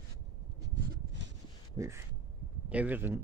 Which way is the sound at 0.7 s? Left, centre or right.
Right.